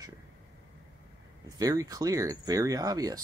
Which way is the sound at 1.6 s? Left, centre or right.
Centre.